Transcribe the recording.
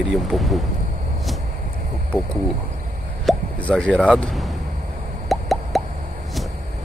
Um pouco exagerado.